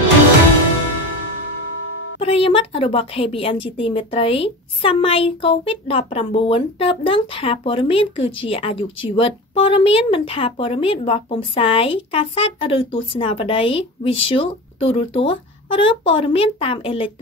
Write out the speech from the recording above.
ប្រិយមិត្តរបស់ KBN ជាទីមេត្រីសម័យ COVID-19 ទើបដឹងថាព័ត៌មានគឺជាអាយុជីវិត។ ព័ត៌មានមិនថាព័ត៌មានបោះពុម្ពផ្សាយ កាសែតឬទស្សនាវដ្តី វិទ្យុ ទូរទស្សន៍ ឬព័ត៌មានតាមអេឡិច។